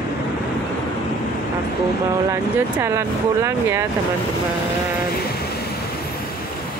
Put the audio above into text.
Aku mau lanjut jalan pulang ya teman-teman.